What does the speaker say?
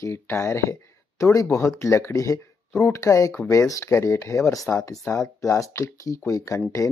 के टायर है, थोड़ी बहुत लकड़ी है, फ्रूट का एक वेस्ट का रेट है और साथ ही साथ प्लास्टिक की कोई कंटेनर।